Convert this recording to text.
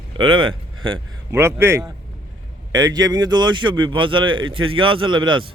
Öyle mi? Murat Bey, el cebinde dolaşıyor. Bir pazara tezgah hazırla biraz.